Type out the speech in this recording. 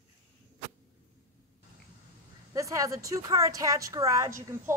This has a two-car attached garage. You can pull